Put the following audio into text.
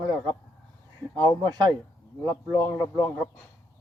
แล้วครับ เอามาใช้รับรองรับรองครับ